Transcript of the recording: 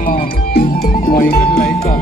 อง ปล่อยเงินไหลกอง